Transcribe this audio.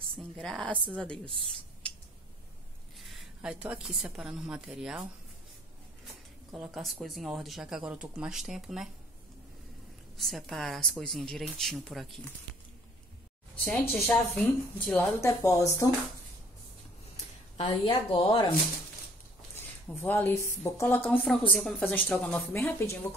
Assim, graças a Deus. Aí tô aqui separando o material. Colocar as coisas em ordem, já que agora eu tô com mais tempo, né? Separar as coisinhas direitinho por aqui. Gente, já vim de lá do depósito. Aí agora, vou ali, vou colocar um frangozinho pra me fazer um estrogonofe bem rapidinho. Vou